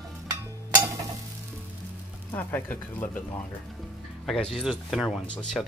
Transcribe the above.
I probably could cook a little bit longer. All right, guys, these are the thinner ones. Let's see how